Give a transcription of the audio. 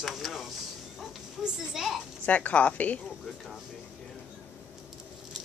Something else. Oh, whose is that? Is that coffee? Oh, good coffee, yeah.